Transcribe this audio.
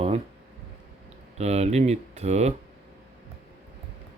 자, limit.